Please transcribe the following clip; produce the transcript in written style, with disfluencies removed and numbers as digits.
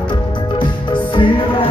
Sur